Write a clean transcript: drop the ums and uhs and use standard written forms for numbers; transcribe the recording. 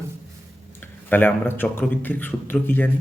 তাহলে আমরা চক্রবৃদ্ধির সূত্র কি জানি?